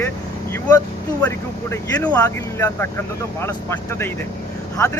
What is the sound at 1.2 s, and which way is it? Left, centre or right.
Speech, centre.